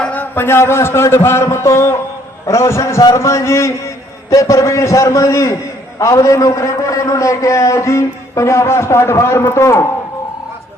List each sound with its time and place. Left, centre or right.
0.1 s a man's voice: left
4.3 s a man's voice: left